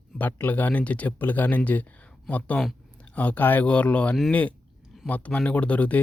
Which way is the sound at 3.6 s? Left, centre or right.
Left.